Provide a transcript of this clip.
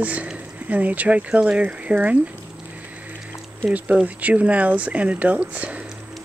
And a tricolor heron. There's both juveniles and adults.